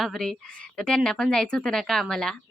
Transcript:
बापरे! तर त्यांना पण जायचं होतं ना कामाला.